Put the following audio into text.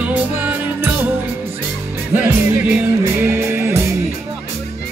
Nobody knows that you get ready.